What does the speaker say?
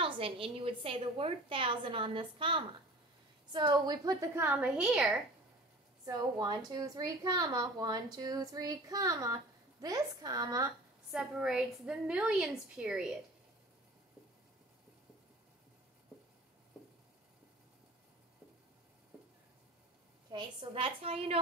And you would say the word thousand on this comma. So we put the comma here. So 1, 2, 3, comma, 1, 2, 3, comma. This comma separates the millions period. Okay, so that's how you know.